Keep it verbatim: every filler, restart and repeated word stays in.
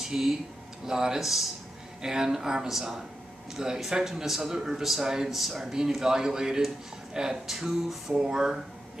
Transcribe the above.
T, Latus, and Armezon. The effectiveness of the herbicides are being evaluated at two, four,